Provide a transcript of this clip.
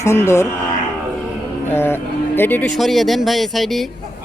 সুন্দর। এটি একটু সরিয়ে দেন ভাই এই সাইডে।